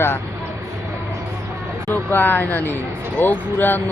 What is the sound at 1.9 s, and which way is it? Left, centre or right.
Speech, left.